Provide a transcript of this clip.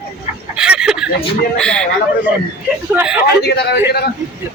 গুলিয়ে না যায়, ভালো করে বল। আমার দিকে তাকা, এদিকে তাকা।